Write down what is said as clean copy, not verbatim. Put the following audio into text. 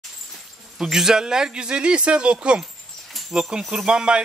Bu güzeller güzeli ise lokum. Lokum Kurban Bayramı.